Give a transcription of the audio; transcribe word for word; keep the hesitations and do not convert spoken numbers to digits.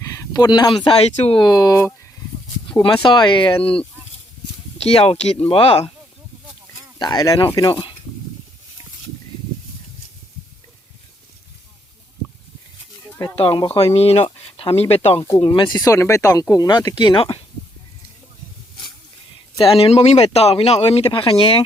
ปนน้ำใส่สู่ ผู้มาซอยอั่น เกี่ยวกินบ่ ตายแล้วเนาะพี่น้อง ใบตองบ่ค่อยมีเนาะถ้ามีใบตองกุ้งมันสิสนใบตองกุ้งเนาะตะกี้เนาะ แต่อันนี้มันบ่มีใบตองพี่น้องเอ้ยมีแต่ผักขะแยง